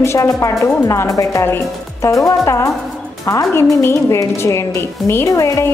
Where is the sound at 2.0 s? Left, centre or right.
Left.